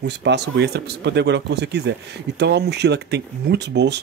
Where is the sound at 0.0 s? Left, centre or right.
Right.